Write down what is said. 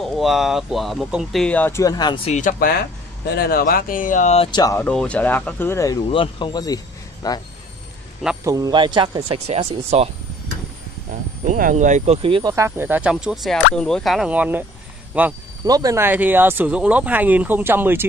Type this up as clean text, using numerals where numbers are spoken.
Bộ của một công ty chuyên hàn xì chắp vá. Thế nên là bác cái chở đồ chở đạc các thứ đầy đủ luôn, không có gì. Đấy. Nắp thùng vai chắc thì sạch sẽ xịn sò. Đấy. Đúng là người cơ khí có khác, người ta chăm chút xe tương đối khá là ngon đấy. Vâng, lốp bên này thì sử dụng lốp 2019.